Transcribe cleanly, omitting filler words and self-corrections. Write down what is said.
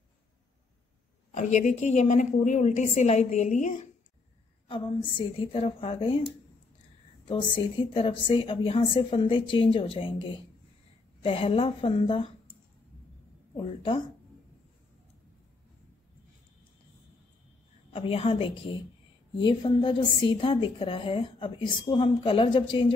अब ये देखिए, ये मैंने पूरी उल्टी सिलाई दे ली है। अब हम सीधी तरफ आ गए हैं, तो सीधी तरफ से अब यहाँ से फंदे चेंज हो जाएंगे। पहला फंदा उल्टा। अब यहाँ देखिए, ये फंदा जो सीधा दिख रहा है, अब इसको हम कलर जब चेंज